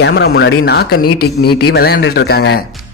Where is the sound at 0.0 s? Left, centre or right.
Left.